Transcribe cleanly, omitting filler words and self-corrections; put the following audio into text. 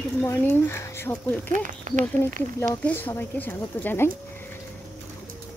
Good morning সকলকে, নতুন একটি ব্লগে সবাইকে স্বাগত জানাই।